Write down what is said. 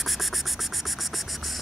(no speech)